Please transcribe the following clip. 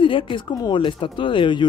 Diría que es como la estatua de